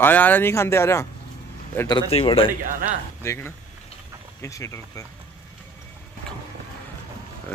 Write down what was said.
आजा आजा, नहीं खाते, आजा। ये डरते ही बड़ा है। देखना कैसे डरता है।